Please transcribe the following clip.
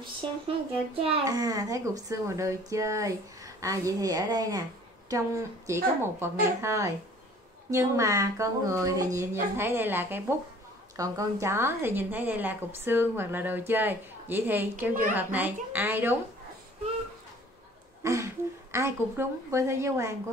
Xương hay đồ chơi. À, thấy cục xương và đồ chơi. À, vậy thì ở đây nè, trong chỉ có một vật này thôi. Nhưng mà con người thì nhìn thấy đây là cây bút, còn con chó thì nhìn thấy đây là cục xương hoặc là đồ chơi. Vậy thì trong trường hợp này ai đúng? À, ai cũng đúng với thế giới quan của.